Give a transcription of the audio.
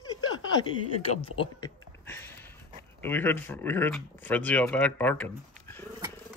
Hi, good boy. We heard Frenzy out back barking.